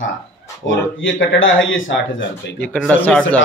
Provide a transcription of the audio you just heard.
हाँ, और ये कटड़ा है, ये 60,000 रुपए का। ये कटड़ा 60,000।